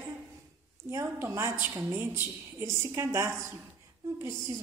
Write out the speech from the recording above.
E automaticamente eles se cadastram. Não preciso.